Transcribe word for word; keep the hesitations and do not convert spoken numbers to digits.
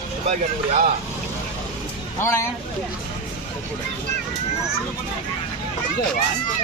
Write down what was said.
Dubai கட்டுப்படியா? ஆமாண்ணே. இல்லை.